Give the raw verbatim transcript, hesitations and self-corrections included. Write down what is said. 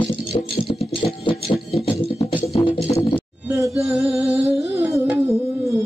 Nada.